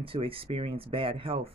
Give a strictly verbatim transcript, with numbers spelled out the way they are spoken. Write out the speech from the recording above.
To experience bad health.